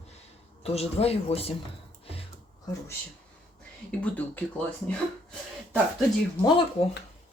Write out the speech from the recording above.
Тоже 2,8. Хороші. І бутилки класні. Так, тоді молоко.